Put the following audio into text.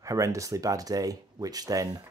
horrendously bad day, which then